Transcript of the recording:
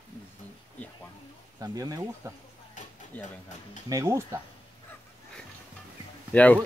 Y a Juan. También me gusta. Y a Benjamín. Me gusta. Ya.